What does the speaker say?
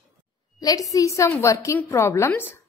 Let's see some working problems.